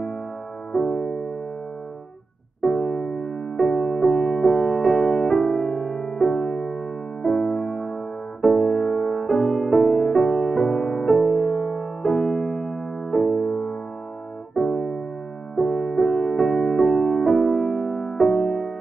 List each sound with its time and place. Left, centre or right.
0.7 s music: centre
2.6 s music: centre